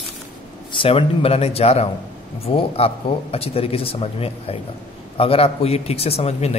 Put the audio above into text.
17 बनाने जा रहा हूँ वो आपको अच्छी तरीके से समझ में आएगा। अगर आपको ये ठीक से समझ में नहीं।